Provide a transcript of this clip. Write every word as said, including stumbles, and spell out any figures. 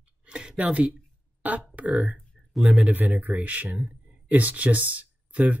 Now the upper limit of integration is just the